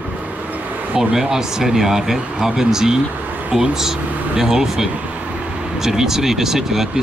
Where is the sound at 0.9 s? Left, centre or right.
Centre.